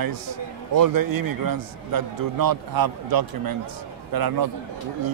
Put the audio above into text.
All the immigrants that do not have documents, that are not